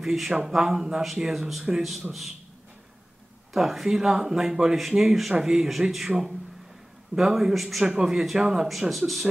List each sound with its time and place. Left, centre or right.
0.0 s a man's voice: centre
3.5 s a man's voice: centre